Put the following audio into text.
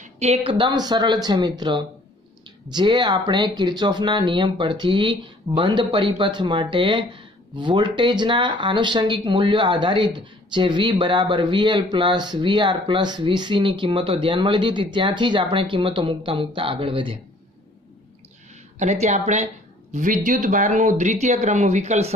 એકદમ સરળ છે મિત્ર. જે આપણે કિર્ચોફના નિયમ પરથી બંધ પરિપથ માટે વોલ્ટેજના આનુષંગિક મૂલ્યો આધારિત જે વી બરાબર VL plus VR plus વીસીની કિંમતો ધ્યાનમાં લીધી હતી, ત્યાંથી જ આપણે કિંમતો મૂકતા મૂકતા આગળ વધ્યા અને ત્યાં આપણે વિદ્યુત ભારનું દ્વિતીય ક્રમનું વિકલ.